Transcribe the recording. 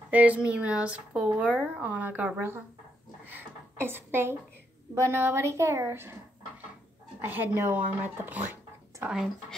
There's me when I was 4 on a gorilla. It's fake, but nobody cares. I had no arm at the point in time.